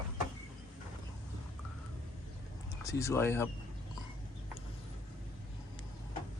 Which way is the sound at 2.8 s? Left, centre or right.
Centre.